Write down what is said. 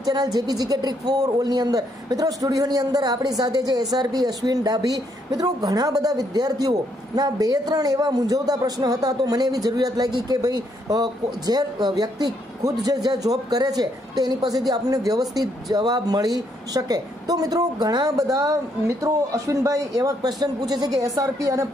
Channel JPGK trick for ઓલની અંદર મિત્રો, સ્ટુડિયોની અંદર આપણી સાથે છે એસઆરપી અશ્વિન ડાભી. મિત્રો, ઘણા બધા વિદ્યાર્થીઓના બે ત્રણ એવા મૂંઝવતા પ્રશ્ન હતા, તો મને એવી જરૂરિયાત લાગી કે ભાઈ, જે વ્યક્તિ ખુદ જે જોબ કરે છે તો એની પાસેથી આપણને વ્યવસ્થિત જવાબ મળી શકે. તો મિત્રો, ઘણા બધા મિત્રો અશ્વિનભાઈ એવા ક્વેશ્ચન પૂછે છે કે એસઆરપી અને